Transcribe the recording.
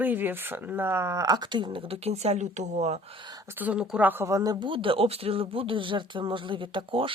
Проривів на активних до кінця лютого стосовно Курахова не буде, обстріли будуть, жертви можливі також.